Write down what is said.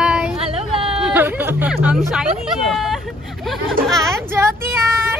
Hello guys, I'm Shiny here. I'm Jyoti.